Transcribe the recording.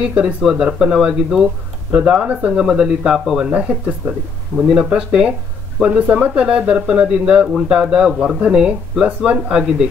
ವಕ್ರೀಕರಿಸುವ ದರ್ಪಣವಾಗಿದ್ದು ಪ್ರಧಾನ ಸಂಗಮದಲ್ಲಿ ತಾಪವನ್ನು ಹೆಚ್ಚಿಸ್ತದೆ. ಮುಂದಿನ ಪ್ರಶ್ನೆ, ಒಂದು ಸಮತಲ ದರ್ಪಣದಿಂದ ಉಂಟಾದ ವರ್ಧನೆ +1 ಆಗಿದೆ.